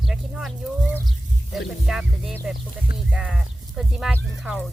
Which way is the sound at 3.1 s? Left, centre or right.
Centre.